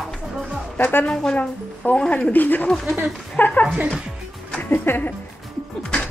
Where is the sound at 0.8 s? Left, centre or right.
Left.